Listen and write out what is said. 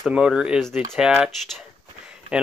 The motor is detached, and